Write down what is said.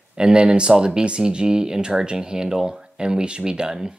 And then install the BCG and charging handle, and we should be done.